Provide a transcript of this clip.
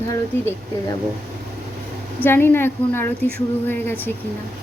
আরতি দেখতে যাব। জানি না এখন আরতি শুরু হয়ে গেছে কিনা।